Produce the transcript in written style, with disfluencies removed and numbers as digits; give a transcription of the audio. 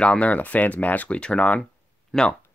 On there and the fans magically turn on? No.